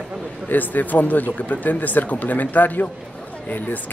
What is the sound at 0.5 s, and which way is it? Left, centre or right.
Speech, left.